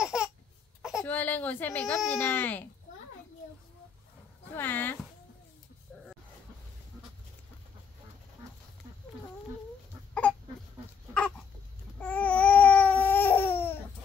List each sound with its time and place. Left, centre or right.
0.0 s a sound: centre
0.8 s speech: centre
4.6 s speech: centre
12.0 s babbling: centre